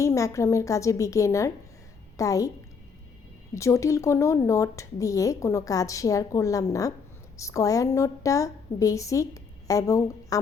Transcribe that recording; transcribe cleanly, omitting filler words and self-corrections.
ম্যাক্রামের কাজে বিগিনার, তাই জটিল কোনো নট দিয়ে কোনো কাজ শেয়ার করলাম না। স্কয়ার নটটা বেসিক এবং।